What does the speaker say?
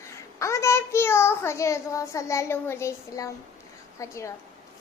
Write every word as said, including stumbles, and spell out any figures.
আমাদের প্রিয় হজরত সাল্লাল্লাহু আলাইহি সাল্লাম হজরত।